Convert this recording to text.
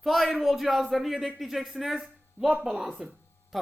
Firewall cihazlarını yedekleyeceksiniz. Load balancer.